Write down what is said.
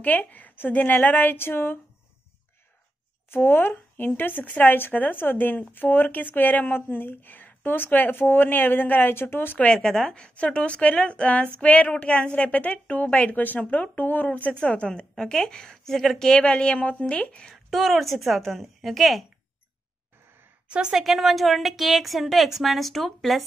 Okay, so దీన్ని ఎలా రాయొచ్చు? 4 ఇంటూ 6 రాయొచ్చు కదా. సో దీని 4కి స్క్వేర్ ఏమవుతుంది? 2 స్క్వేర్. 4ని ఏ విధంగా రాయొచ్చు? 2 స్క్వేర్ కదా. సో 2 స్క్వేర్లో square root cancel అయిపోతే 2 బయటకు వచ్చినప్పుడు 2 రూట్ 6 అవుతుంది. ఓకే, సో ఇక్కడ కే వాల్యూ ఏమవుతుంది? 2 రూట్ 6 అవుతుంది. Okay, so second one చూడండి, kx into x minus 2 plus.